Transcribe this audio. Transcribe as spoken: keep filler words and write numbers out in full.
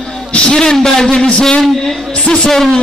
Şirin beldemizin su sorunu.